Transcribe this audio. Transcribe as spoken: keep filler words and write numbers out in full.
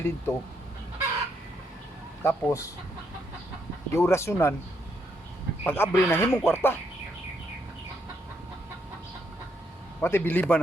Didto. Tapos giorasyonan, pag abri na himong kwarta. Pati biliban.